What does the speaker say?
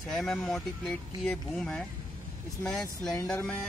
6 mm मोटी plate की ये बूम है। इसमें सिलेंडर में